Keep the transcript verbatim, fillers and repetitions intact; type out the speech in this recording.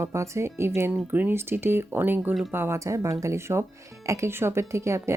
আছে। Even green স্ট্রিটেই অনেকগুলো পাওয়া যায় বাঙালি শপ। এক এক শপের থেকে আপনি।